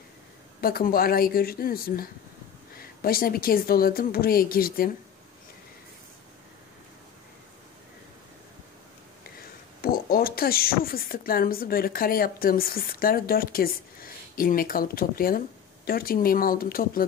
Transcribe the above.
Bakın bu arayı gördünüz mü? Başına bir kez doladım. Buraya girdim. Bu orta şu fıstıklarımızı böyle kare yaptığımız fıstıkları 4 kez ilmek alıp toplayalım. 4 ilmeğimi aldım, topladım.